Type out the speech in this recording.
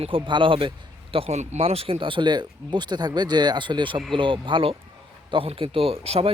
খুব ভালো হবে, তখন মানুষ কিন্তু আসলে বুঝতে থাকবে যে আসলে সবগুলো ভালো, তখন কিন্তু সবাই।